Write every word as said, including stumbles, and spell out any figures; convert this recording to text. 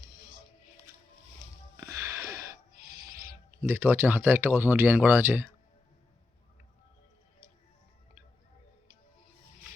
দেখতে পাচ্ছেন হাতে একটা কত সুন্দর ডিজাইন করা আছে।